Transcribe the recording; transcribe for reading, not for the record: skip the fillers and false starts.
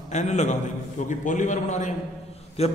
N लगा देंगे, क्योंकि पॉलीमर बना रहे हैं। तो।